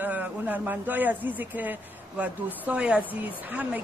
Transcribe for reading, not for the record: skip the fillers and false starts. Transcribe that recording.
هنرمندای عزیزی که و دوستای عزیز همه.